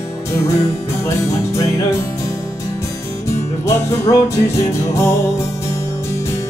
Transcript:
The roof is like strainer. There's lots of roaches in the hall.